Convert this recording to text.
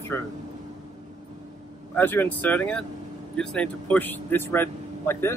Through. As you're inserting it, you just need to push this red like this.